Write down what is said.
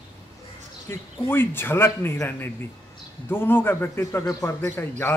की कोई झलक नहीं रहने दी। दोनों का व्यक्तित्व अगर पर्दे का याद।